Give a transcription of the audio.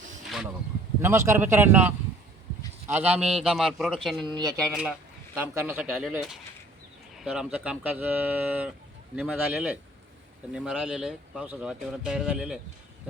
बोला बाबा. नमस्कार मित्रांनो, आज आम्ही धमाल प्रोडक्शन या चॅनलला काम करण्यासाठी आलेलो आहे. तर आमचं कामकाज निम्मं झालेलं आहे, तर निम्मं राहिलेलं आहे. पावसाचं वातावरण तयार झालेलं आहे. तर.